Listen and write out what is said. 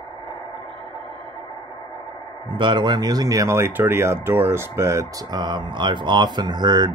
By the way, I'm using the MLA30 outdoors, but I've often heard